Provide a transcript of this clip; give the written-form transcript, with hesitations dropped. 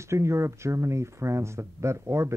Eastern Europe, Germany, France, that orbit.